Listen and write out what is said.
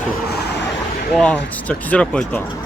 와, 진짜 기절할 뻔했다.